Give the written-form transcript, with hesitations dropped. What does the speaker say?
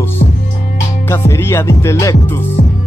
Cacería de intelectos.